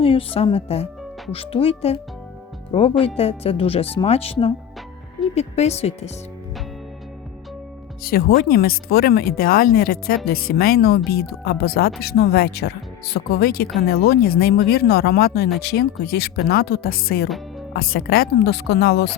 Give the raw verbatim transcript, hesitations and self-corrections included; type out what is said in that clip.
Саме те. Куштуйте, пробуйте, це дуже смачно, і підписуйтесь. Сьогодні ми створимо ідеальний рецепт для сімейного обіду або затишного вечора. Соковиті канелоні з неймовірно ароматною начинкою зі шпинату та сиру. А секретом досконалого